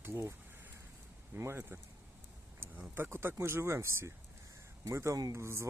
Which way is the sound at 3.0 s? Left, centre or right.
Right.